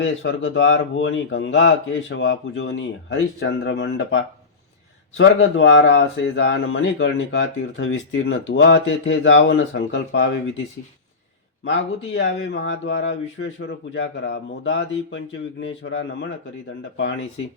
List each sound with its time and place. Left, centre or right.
0.0 s speech: left
12.1 s a man's voice: left